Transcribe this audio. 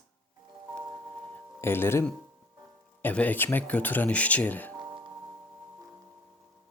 Ellerim eve ekmek götüren işçi eli.